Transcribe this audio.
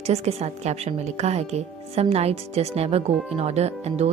Pictures के साथ caption में लिखा है कि some nights just never go in order and।